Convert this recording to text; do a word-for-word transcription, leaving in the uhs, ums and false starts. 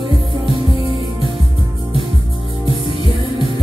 From me. It's the end.